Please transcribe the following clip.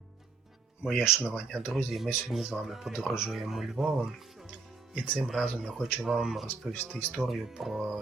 Моє шанування, друзі, ми сьогодні з вами подорожуємо Львовом, і цим разом я хочу вам розповісти історію про